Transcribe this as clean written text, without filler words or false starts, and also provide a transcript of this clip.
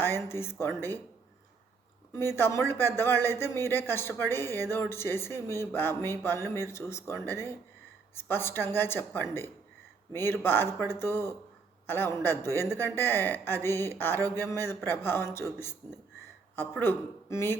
సాయం తీసుకోండి. మీ తమ్ముళ్ళు పెద్దవాళ్ళు అయితే మీరే కష్టపడి ఏదో ఒకటి చేసి మీ పనులు మీరు చూసుకోండి అని స్పష్టంగా చెప్పండి. మీరు బాధపడుతూ అలా ఉండద్దు, ఎందుకంటే అది ఆరోగ్యం మీద ప్రభావం చూపిస్తుంది. అప్పుడు మీకు.